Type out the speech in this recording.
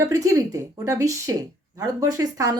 পৃথিবীতে, গোটা বিশ্বে ভারতবর্ষের স্থান।